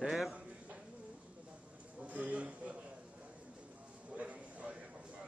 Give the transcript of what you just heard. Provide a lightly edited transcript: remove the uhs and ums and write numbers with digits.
Sir. Okay.